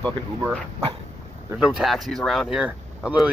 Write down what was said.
Fucking Uber. There's no taxis around here. I'm literally